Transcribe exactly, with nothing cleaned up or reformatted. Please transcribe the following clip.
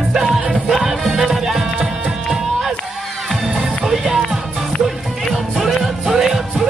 さんさんななびょう。そいやそいよそれよそれよそれ。